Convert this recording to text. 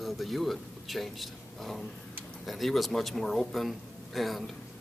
The U had changed, and he was much more open and